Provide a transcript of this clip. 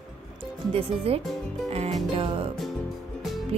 This is it, and.